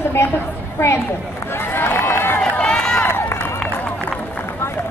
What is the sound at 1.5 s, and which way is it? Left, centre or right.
Crowd, left.